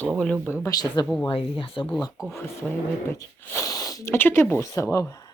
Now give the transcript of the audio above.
Слово любив. Бачите, забуваю, я забула кофе своє випити. А чого ти боса, Вов?